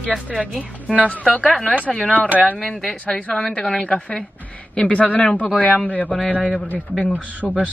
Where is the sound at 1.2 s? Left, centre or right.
Centre.